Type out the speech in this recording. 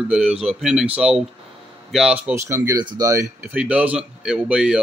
That is pending sold. Guy's supposed to come get it today. If he doesn't, it will be